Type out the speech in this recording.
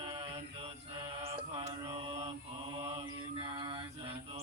นตุ สัพพะโรโค วินัสสะตุ